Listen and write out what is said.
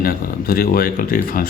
নির্ণয় করো। ধরি Y equal to এই ফাংশন।